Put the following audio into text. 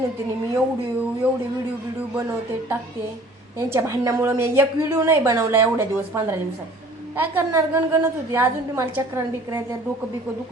होते मी एवढे एवढे व्हिडिओ व्हिडिओ बनवते, टाकते. यांच्या भांडणामुळं मी एक व्हिडिओ नाही बनवला एवढ्या दिवस, 15 दिवसात. काय करणार, गणगणत होती. अजून बी मला चक्रान बिकरा, त्या डोकं बिकं दुख.